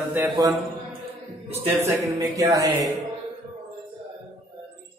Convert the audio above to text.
चलते हैं अपन step second में क्या है।